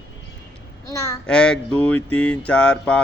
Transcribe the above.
না। 1 2 3 4 5।